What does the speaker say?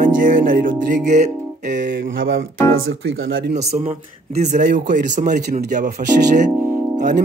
Njyewe na Rodrigue, nkaba tumaze kwigana rino somo. Ndizera yuko iri somo ari ikintu ryabafashije.